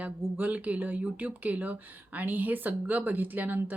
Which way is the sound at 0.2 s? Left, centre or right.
Right.